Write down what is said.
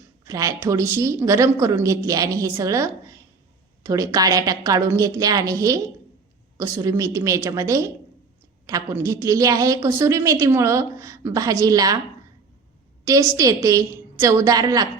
Fry थोडीशी गरम करून घेतली आणि हे सगळं थोडे काड्या काढून घेतल्या आणि हे कसुरी मेथी मी याच्यामध्ये टाकून घेतलेली आहे. कसुरी मेथीमुळं भाजीला टेस्ट येते, चवदार लागते.